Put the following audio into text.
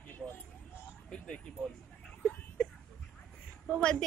Ball, फिर देखी ball. वो मत।